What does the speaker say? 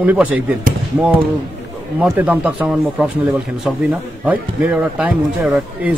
आउनैपर्छ एक दिन। म मर्ते दम तकसम्म म प्रोफेसनल लेभल खेल्न सक्दिनँ है। मेरो एउटा टाइम हुन्छ, एउटा एज।